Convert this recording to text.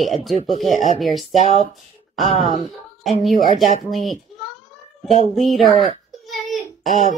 A duplicate of yourself. And you are definitely the leader of